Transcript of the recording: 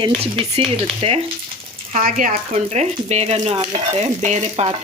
ಹೆಂಚು ಬಿಸಿ ಇರುತ್ತೆ, ಹಾಗೆ ಹಾಕ್ಕೊಂಡ್ರೆ ಬೇಗನೂ ಆಗುತ್ತೆ. ಬೇರೆ ಪಾತ್ರೆ.